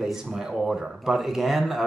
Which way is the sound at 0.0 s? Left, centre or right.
Centre.